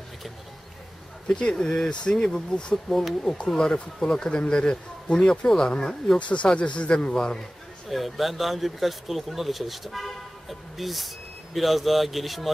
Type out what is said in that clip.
Kendi adıma. Peki sizin gibi bu futbol okulları, futbol akademileri bunu yapıyorlar mı? Yoksa sadece sizde mi var bu? Ben daha önce birkaç futbol okulunda da çalıştım. Biz biraz daha gelişime